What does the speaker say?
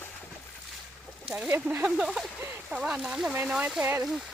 อยากเรียกน้ำน้อยแต่ว่าน้ำทำไมน้อยแท้